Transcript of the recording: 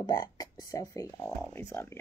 Back. Sophie, I'll always love you.